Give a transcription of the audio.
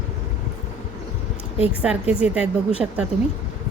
एकसारखेच येत आहेत, बघू शकता तुम्ही.